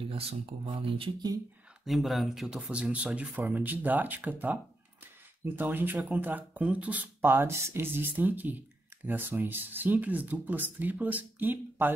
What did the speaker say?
Ligação covalente aqui. Lembrando que eu estou fazendo só de forma didática, tá? Então, a gente vai contar quantos pares existem aqui. Ligações simples, duplas, triplas e pares.